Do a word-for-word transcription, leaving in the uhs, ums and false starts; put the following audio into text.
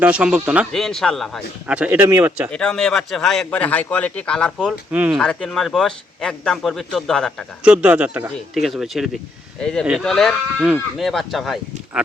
দেওয়া সম্ভব তো না? জি ইনশাল্লাহ ভাই। আচ্ছা, এটা মেয়ে বাচ্চা? এটাও মেয়ে বাচ্চা ভাই, একবারে high quality colourful, হুম। সাড়ে তিন মাস বয়স, একদম পড়বে চোদ্দ হাজার টাকা। চোদ্দ হাজার টাকা। জি। ঠিক আছে ভাই, ছেড়ে দিই। এই যে বিটলের হুম মেয়ে বাচ্চা ভাই।